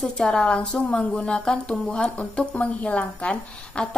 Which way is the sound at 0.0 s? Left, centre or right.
Centre.